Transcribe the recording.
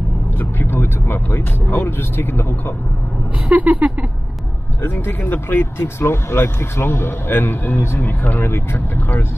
The people who took my plates, I would have just taken the whole car. I think taking the plate takes longer, and in New Zealand you can't really track the cars.